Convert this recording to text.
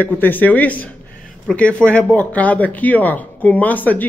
Aconteceu isso? Porque foi rebocado aqui, ó, com massa de